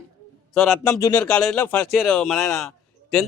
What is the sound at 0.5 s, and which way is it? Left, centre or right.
A man's voice, centre.